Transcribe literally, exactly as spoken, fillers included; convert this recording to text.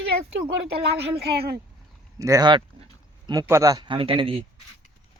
একটু গরুতে লাল আমি খাই এখন। দে হট, মুখ পাতা, আমি টেনে দিই।